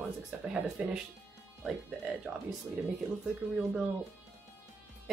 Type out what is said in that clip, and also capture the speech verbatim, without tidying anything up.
Ones, except I had to finish like the edge, obviously, to make it look like a real belt.